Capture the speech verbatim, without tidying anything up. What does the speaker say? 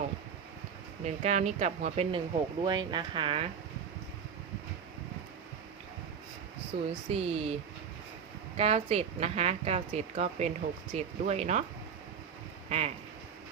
หนึ่งเก้านี่กลับหัวเป็นหนึ่งหกด้วยนะคะ ศูนย์สี่ เก้าเจ็ดนะคะเก้าเจ็ดก็เป็นหกเจ็ดด้วยเนาะ อ่า